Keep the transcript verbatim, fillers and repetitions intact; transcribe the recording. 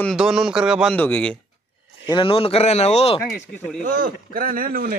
दो नून करके बंद हो गई। इन्हें नून कर रहे ना वो। इसकी थोड़ी करा नहीं नून।